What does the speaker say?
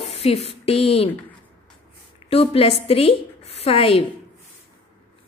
15. 2 plus 3, 5.